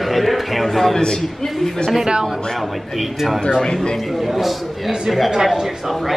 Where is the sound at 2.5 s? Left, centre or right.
Centre.